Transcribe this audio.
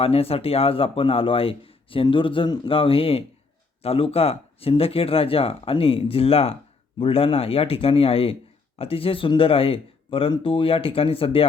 पाहण्यासाठी आज आपण आलो आहे. शेंदुर्जन गाव हे तालुका सिंदखेड राजा आणि जिल्हा बुलढाणा या ठिकाणी आहे. अतिशय सुंदर आहे, परंतु या ठिकाणी सध्या.